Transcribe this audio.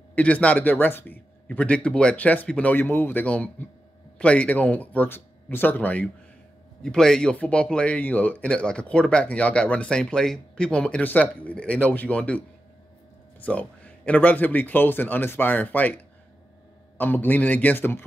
It's just not a good recipe. You're predictable at chess. People know your moves. They're going to play. They're going to work the circles around you. You play, you're a football player, you know, like a quarterback, and y'all got to run the same play. People gonna intercept you. They know what you're going to do. So in a relatively close and uninspiring fight, I'm leaning against the